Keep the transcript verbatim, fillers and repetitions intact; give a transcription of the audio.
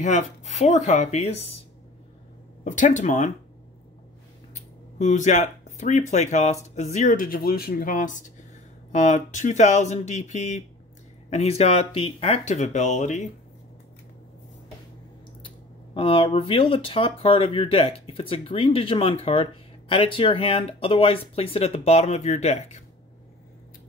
We have four copies of Tentomon, who's got three play cost, a zero Digivolution cost, uh, two thousand D P, and he's got the active ability. Uh, reveal the top card of your deck. If it's a green Digimon card, add it to your hand, otherwise place it at the bottom of your deck.